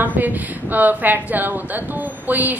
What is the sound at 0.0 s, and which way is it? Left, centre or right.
A woman's voice, right.